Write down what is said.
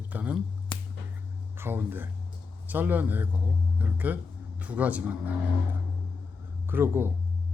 일단은 가운데 잘라내고 이렇게 두 가지만 남깁니다. 그리고